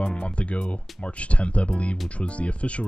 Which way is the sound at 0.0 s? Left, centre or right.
Left.